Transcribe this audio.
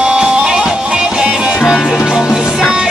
Hey, baby. Smoking on the side.